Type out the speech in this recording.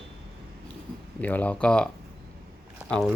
เดี๋ยวเราก็ เอา